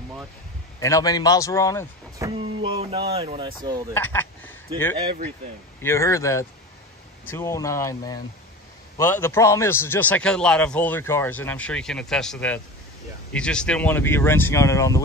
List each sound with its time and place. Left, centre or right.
0.7 s speech: centre
2.1 s a sound: centre
3.1 s speech: right
3.9 s speech: centre
5.8 s a man's voice: centre